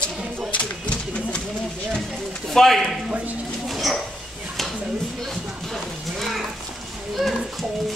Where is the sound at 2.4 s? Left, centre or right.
Centre.